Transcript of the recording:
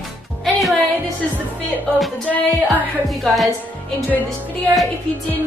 Anyway, this is the fit of the day. I hope you guys enjoyed this video. If you did,